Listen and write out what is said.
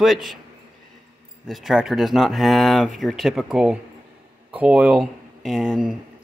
Switch. This tractor does not have your typical coil and